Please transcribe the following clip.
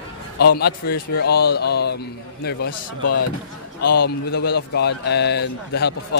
At first, we were all nervous, but with the will of God and the help of